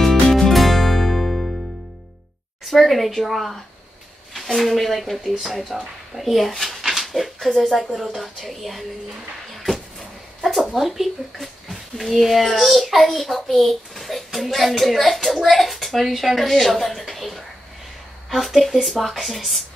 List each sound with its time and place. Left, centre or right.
0.0 s music: centre
2.6 s speech: centre